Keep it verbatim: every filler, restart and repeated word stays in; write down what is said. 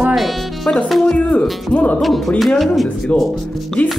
はい。またそういうものはどんどん取り入れられるんですけど、実